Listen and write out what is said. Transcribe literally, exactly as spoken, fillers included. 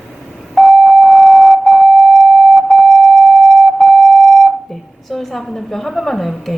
네, 솔 사분음표 한 번만 더 해볼게요.